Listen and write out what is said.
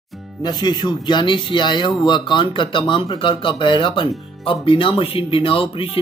नसें सूख जाने से आया हुआ कान का तमाम प्रकार का बहरापन अब बिना मशीन बिना ऑपरेशन।